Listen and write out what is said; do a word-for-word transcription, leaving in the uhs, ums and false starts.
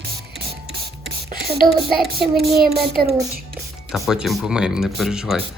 Що доведеться мені мити ручки. Та потім помиємо, не переживай.